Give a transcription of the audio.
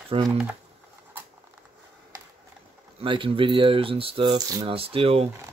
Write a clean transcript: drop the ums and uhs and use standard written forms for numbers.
from making videos and stuff. I mean, I still